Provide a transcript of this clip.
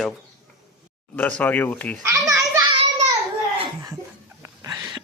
10 વાગે ઉઠીશ.